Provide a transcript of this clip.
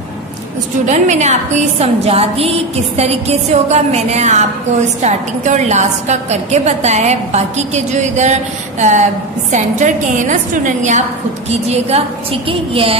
Student मैंने आपको ये समझा दी कि किस तरीके से होगा। मैंने आपको स्टार्टिंग का और लास्ट का करके बताया है। बाकी के जो इधर सेंटर के हैं ना स्टूडेंट, ये आप खुद कीजिएगा, ठीक है। ये।